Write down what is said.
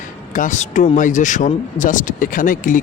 Customization, just এখানে click.